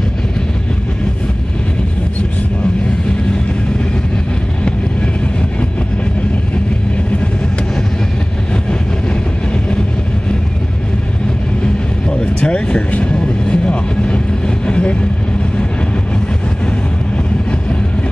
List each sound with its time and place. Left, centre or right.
11.6 s vehicle: left